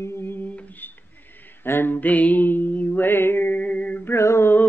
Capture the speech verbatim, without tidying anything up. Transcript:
And they were brought.